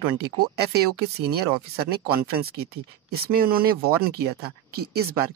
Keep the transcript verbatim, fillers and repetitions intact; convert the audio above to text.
Twenty को F A O के senior officer ने कॉन्फ्रेंस की थी। इसमें उन्होंने वार्न किया था कि इस बार।